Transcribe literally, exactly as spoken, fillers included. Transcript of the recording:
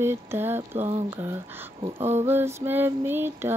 With that blonde girl who always made me.